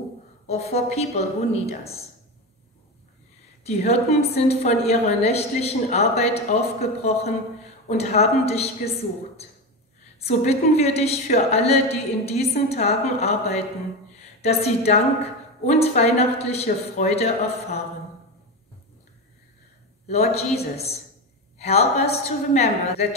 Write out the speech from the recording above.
Or for people who need us. Die Hirten sind von ihrer nächtlichen Arbeit aufgebrochen und haben dich gesucht. So bitten wir dich für alle, die in diesen Tagen arbeiten, dass sie Dank und weihnachtliche Freude erfahren. Lord Jesus, help us to remember that